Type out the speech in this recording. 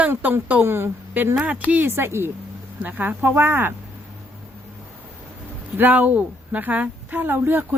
รื่องตรงๆเป็นหน้าที่ซะอีกนะคะ เพราะว่า เรานะคะ ถ้าเราเลือกคน